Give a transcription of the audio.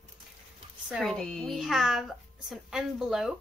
So Pretty. We have some envelopes.